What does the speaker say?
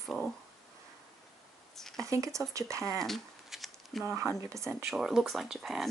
I think it's of Japan. I'm not 100% sure. It looks like Japan.